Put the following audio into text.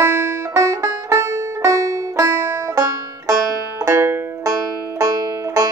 (no speech)